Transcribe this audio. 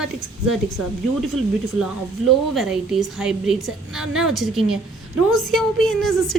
எக்ஸாட்டிக்ஸாக beautiful பியூட்டிஃபுல்லாக அவ்வளோ varieties, hybrids என்ன வச்சுருக்கீங்க. ரோசியாவை போய் என்ன சிஸ்டர்?